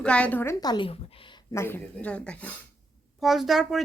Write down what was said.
গায়ে ধরেন তাহলেই হবে। দেখেন দেখেন, ফলস দেওয়ার পরে।